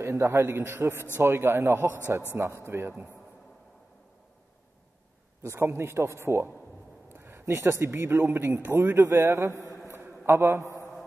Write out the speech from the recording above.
In der Heiligen Schrift Zeuge einer Hochzeitsnacht werden. Das kommt nicht oft vor. Nicht, dass die Bibel unbedingt prüde wäre, aber